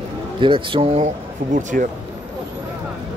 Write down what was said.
Direction Faubourg Thiers.